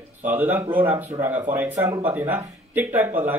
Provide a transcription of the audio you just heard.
So அதுதான் clone app சொல்றாங்க. For example பாத்தீங்கன்னா டிக்டாக் பதிலாக